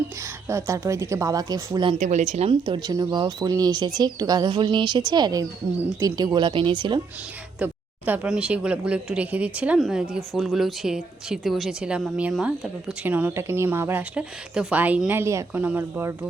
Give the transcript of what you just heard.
তারপর এদিকে বাবাকে ফুল আনতে বলেছিলাম, তোর জন্য বাবা ফুল নিয়ে এসেছে, একটু গাঁদা ফুল নিয়ে এসেছে আর তিনটে গোলাপ এনেছিল। তো তারপর আমি সেই গোলাপগুলো একটু রেখে দিচ্ছিলাম, এদিকে ফুলগুলোও ছিঁড়তে বসেছিলাম আমি আর মা। তারপর পুচকে ননদটাকে নিয়ে মা আবার আসলো। তো ফাইনালি এখন আমার বর বউ।